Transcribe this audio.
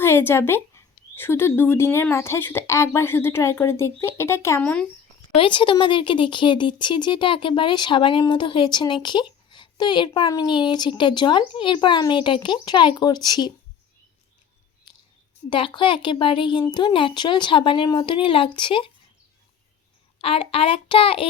হয়ে যাবে। শুধু দুদিনের মাথায় শুধু একবার শুধু ট্রাই করে দেখবে এটা কেমন হয়েছে। তোমাদেরকে দেখিয়ে দিচ্ছি যে এটা একেবারে সাবানের মতো হয়েছে নাকি। তো এরপর আমি নিয়ে নিয়েছি একটা জল, এরপর আমি এটাকে ট্রাই করছি। দেখো একেবারে কিন্তু ন্যাচারাল সাবানের মতনই লাগছে। আর একটা।